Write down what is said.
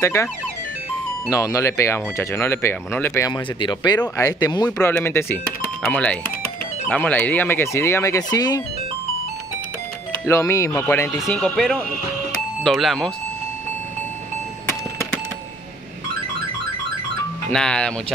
Acá. No, no le pegamos, muchachos, no le pegamos, no le pegamos ese tiro. Pero a este muy probablemente sí. Vámonos ahí. Vámonos ahí, dígame que sí, dígame que sí. Lo mismo, 45, pero doblamos. Nada, muchachos.